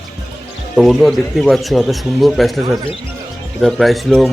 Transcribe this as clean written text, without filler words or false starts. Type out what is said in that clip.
তো বন্ধুরা দেখতেই পাচ্ছ এত সুন্দর প্যাচলেস আছে। এটা প্রাইস ছিল।